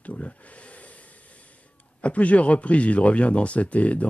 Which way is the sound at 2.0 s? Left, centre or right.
Left.